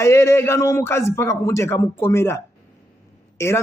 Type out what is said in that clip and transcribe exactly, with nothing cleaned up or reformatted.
Yeereega n'omukazi paka kumuteeka mu kkomera era.